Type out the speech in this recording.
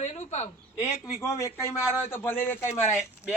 એનું પાવ. એક વીઘો વેકાઈ મારો હોય તો ભલે વેકાઈ મારાય. બે.